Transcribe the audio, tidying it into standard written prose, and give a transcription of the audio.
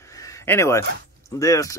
Anyway, this